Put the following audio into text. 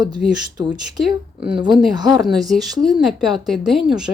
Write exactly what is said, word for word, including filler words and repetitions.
Дві штучки, вони гарно зійшли, на п'ятий день вже.